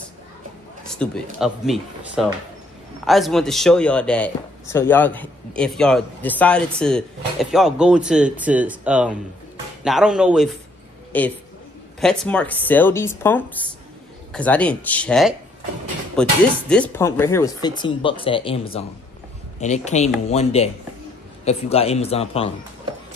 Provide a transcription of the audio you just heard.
Stupid of me. So I just want to show y'all that. So y'all, if y'all decided to, if y'all go to now I don't know if PetSmart sell these pumps, because I didn't check, but this pump right here was 15 bucks at Amazon, and it came in one day if you got Amazon Prime.